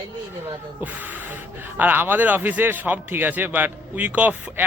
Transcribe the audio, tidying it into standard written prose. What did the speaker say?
উফ, আর আমাদের অফিসে সব ঠিক আছে, but week of.